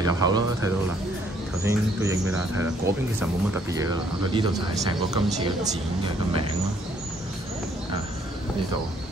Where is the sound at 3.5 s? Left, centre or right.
Centre.